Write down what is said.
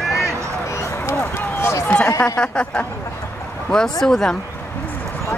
We'll sue them.